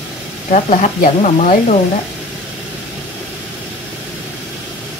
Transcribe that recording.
Rất là hấp dẫn mà mới luôn đó.